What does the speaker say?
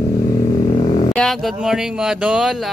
Yeah, good morning mga dol.